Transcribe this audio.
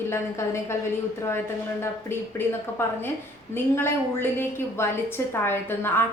നിങ്ങൾക്ക് അതിനേക്കാൾ വലിയ ഉത്തരവാദിത്തങ്ങളുണ്ട്, അപ്പടി ഇപ്പടി എന്നൊക്കെ പറഞ്ഞ് നിങ്ങളെ ഉള്ളിലേക്ക് വലിച്ചു താഴ്ത്തുന്ന ആ.